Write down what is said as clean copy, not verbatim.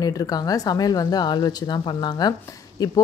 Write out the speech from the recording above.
பண்ணிகிட்ருக்காங்க. சமையல் வந்து ஆள் வச்சு தான் பண்ணாங்க. இப்போது.